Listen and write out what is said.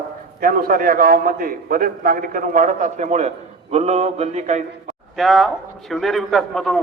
त्यानुसार या गावामध्ये बरेच नागरीकरण वाढत असल्यामुळे गल्लो गल्ली काही त्या शिवनेरी विकासमधून.